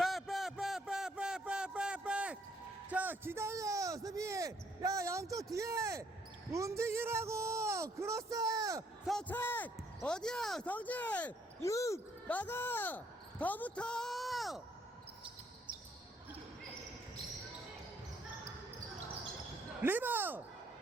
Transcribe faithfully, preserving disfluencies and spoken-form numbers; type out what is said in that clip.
Back, back, back, back, back, back, back, back. 자, 기다려, 수비. 야, 양쪽 뒤에 움직이라고. 크로스 서책 어디야? 성진 육 나가. 더 붙어. 리바운드.